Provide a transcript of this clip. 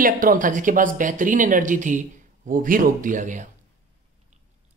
Electron था जिसके पास बेहतरीन एनर्जी थी वो भी रोक दिया गया।